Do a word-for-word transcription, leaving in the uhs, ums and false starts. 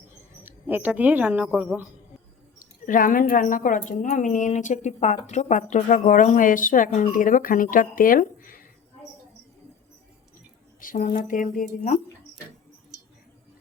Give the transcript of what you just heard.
এটা দিয়ে রান্না করব। রামেন রান্না করার জন্য আমি নিয়ে নিয়েছি একটি পাত্র। পাত্রটা গরম হয়ে এসছে, এখন দিয়ে দেবো খানিকটা তেল। সামান্য তেল দিয়ে দিলাম।